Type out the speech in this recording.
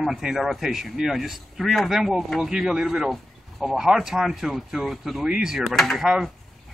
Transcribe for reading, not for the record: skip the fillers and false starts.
Maintain that rotation. You know, just three of them will give you a little bit of a hard time to do easier. But if you have